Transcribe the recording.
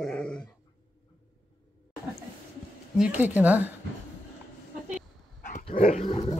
Are you kicking her?